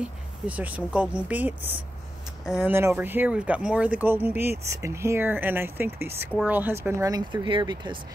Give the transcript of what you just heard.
These are some golden beets. And then over here we've got more of the golden beets in here, and I think the squirrel has been running through here because